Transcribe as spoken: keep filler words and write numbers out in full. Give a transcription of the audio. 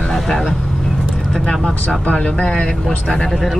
Täällä. Että nämä maksaa paljon. Mä en muista näitä.